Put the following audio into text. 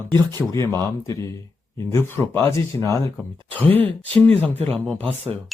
이렇게 우리의 마음들이 이 늪으로 빠지지는 않을 겁니다. 저의 심리 상태를 한번 봤어요.